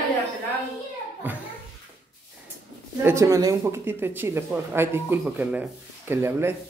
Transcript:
Échemele un poquitito de chile, por favor. Ay, disculpe que le hablé.